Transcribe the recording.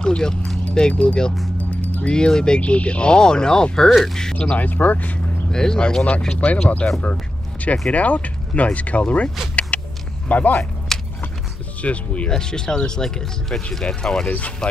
Bluegill. Big bluegill. Really big bluegill. Oh no, perch. It's a nice perch. That is nice. I will not complain about that perch. Check it out. Nice coloring. Bye-bye. It's just weird. That's just how this lake is. I bet you that's how it is.